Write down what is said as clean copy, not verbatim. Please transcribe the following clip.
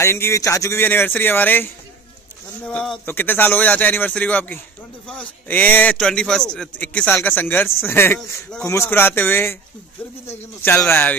आज इनकी भी चाचू की भी एनिवर्सरी हमारे। धन्यवाद। तो कितने साल हो गए चाचा एनिवर्सरी को आपकी? 21st। ये 21 साल का संघर्ष मुस्कुराते हुए चल रहा है अभी।